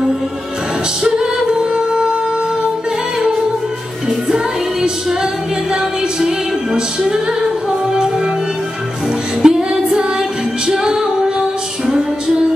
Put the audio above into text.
是我没有陪在你身边，当你寂寞时候，别再看着我说着。